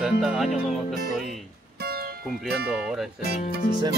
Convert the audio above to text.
60 años son los que estoy cumpliendo ahora este día.